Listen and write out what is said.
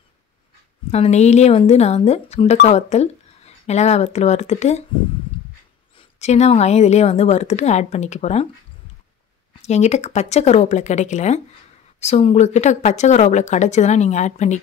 அந்த நெய்யிலே வந்து நான் வந்து சுண்டக்காய் வத்தல், மிளகாய் வத்தல் வறுத்துட்டு சின்ன வெங்காயம் இதிலே வந்து வறுத்துட்டு ஆட் பண்ணிக்க போகிறேன். என்கிட்ட பச்சை கருவேப்பிலை கிடைக்கல. ஸோ உங்கள்கிட்ட பச்சை கருவேப்பிலை கிடச்சதுன்னா நீங்கள் ஆட் பண்ணி.